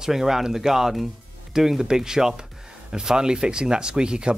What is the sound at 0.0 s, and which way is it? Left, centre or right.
Speech, centre.